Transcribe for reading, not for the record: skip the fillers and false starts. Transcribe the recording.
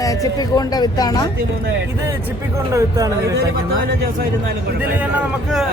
ചിപ്പിക്കൂണിന്റെ വിത്താണ്. ഇത് ചിപ്പിക്കൊണ്ട് വിത്താണ് ഇതിലിട്ടേക്കുന്നത്. ഇതിൽ തന്നെ നമുക്ക്.